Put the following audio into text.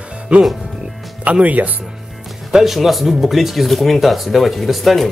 Ну, оно и ясно. Дальше у нас идут буклетики с документацией. Давайте их достанем.